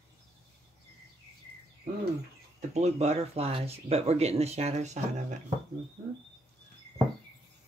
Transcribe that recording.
The blue butterflies, but we're getting the shadow side of it.